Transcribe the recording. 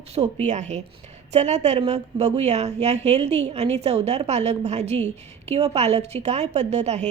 सोपी आहे. चला तर मग बघूया या हेल्दी आणि चवदार पालक भाजी किंवा पालकची काय पद्धत आहे.